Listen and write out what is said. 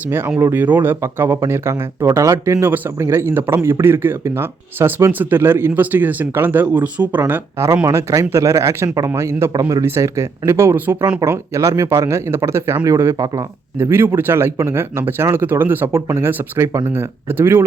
அவங்களுடைய ரோலை பக்காவாக பண்ணியிருக்காங்க. டோட்டலாக 10 ஹவர்ஸ் அப்படிங்கிற இந்த படம் எப்படி இருக்கு அப்படின்னா, suspense thriller investigation கலந்த ஒரு சூப்பரான தரமான crime thriller action படமாக இந்த படம் ரிலீஸ் ஆயிருக்கு. கண்டிப்பாக ஒரு சூப்பரான படம், எல்லாருமே பாருங்க. இந்த படத்தை ஃபேமிலியோடவே பார்க்கலாம். இந்த வீடியோ பிடிச்சா லைக் பண்ணுங்க. நம்ம சேனலுக்கு தொடர்ந்து சப்போர்ட் பண்ணுங்க, சப்ஸ்கிரைப் பண்ணுங்க. அடுத்த வீடியோவில்.